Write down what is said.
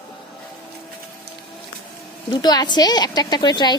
দুটো আছে, একটা একটা করে ট্রাই।